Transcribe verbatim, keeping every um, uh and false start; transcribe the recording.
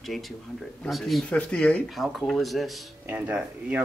J two hundred. nineteen fifty-eight. How cool is this? And, uh, you know,